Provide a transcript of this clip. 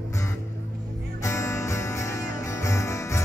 (no speech)